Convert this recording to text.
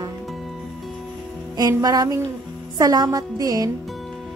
And maraming salamat din.